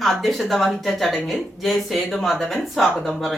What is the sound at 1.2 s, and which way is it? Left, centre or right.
Speech, centre.